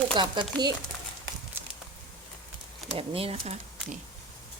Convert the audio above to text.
กับกะทิ แบบนี้นะคะนี่